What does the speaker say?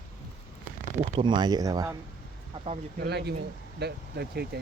อู้ต้นไม้เยอะแต่ว่า ตอนแรกอยู่เดินชื่อใจ